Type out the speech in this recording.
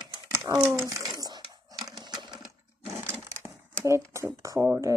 Oh, to pour.